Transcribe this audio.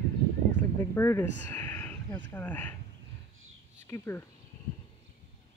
Looks like Big Bird is got a scooper.